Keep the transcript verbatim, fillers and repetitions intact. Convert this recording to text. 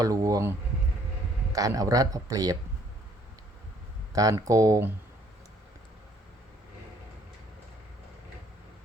ลวง การเอารัดเอาเปรียบ การโกง